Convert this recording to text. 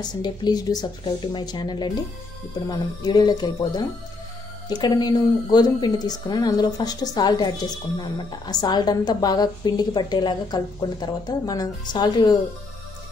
అంటే please do subscribe to my channel అండి. ఇప్పుడు మనం వీడియోలోకి వెళ్ళిపోదాం. ఇక్కడ నేను గోధుమ పిండి తీసుకున్నాను. అందులో first salt add చేసుకుంటున్నాను అనమాట. ఆ సాల్ట్ అంతా బాగా పిండికి పట్టేలాగా కలుపుకున్న తర్వాత మనం సాల్ట్